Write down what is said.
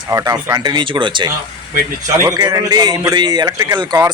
Out of country నుంచి కూడా వచ్చాయి. బయట నుంచి చాలా. ఓకే అండి, ఇప్పుడు ఈ ఎలక్ట్రికల్ కార్స్.